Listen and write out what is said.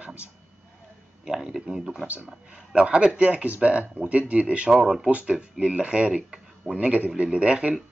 5، يعني الاثنين يدوك نفس المعنى. لو حابب تعكس بقى وتدي الإشارة ال positive للي خارج وال negative للي داخل.